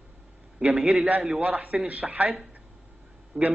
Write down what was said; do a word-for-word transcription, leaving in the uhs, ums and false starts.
جماهير الأهلي ورا حسين الشحات.